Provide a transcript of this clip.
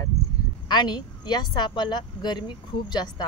आणि या सापाला गरमी खूप जास्त.